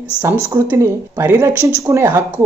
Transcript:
సంస్కృతిని పరిరక్షించుకునే హక్కు.